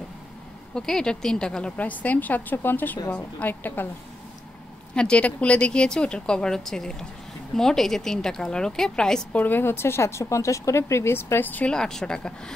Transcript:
ওকে, এটার তিনটা colour, price same 750। Wow, আরেকটা কালার, আর যেটা খুলে দেখিয়েছি ওটার কভার হচ্ছে যেটা। মোট এই যে তিনটা colour. ওকে, প্রাইস পড়বে হচ্ছে 750 করে, প্রিভিয়াস প্রাইস ছিল 800 টাকা।